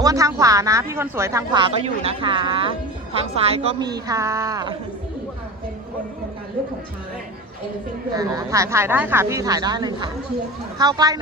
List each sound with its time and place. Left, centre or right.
0.0 s a woman's voice: centre
1.7 s a woman's voice: right
8.1 s a woman's voice: centre